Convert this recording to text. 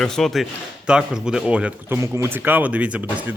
300 також буде огляд. Тому кому цікаво, дивіться, буде слід.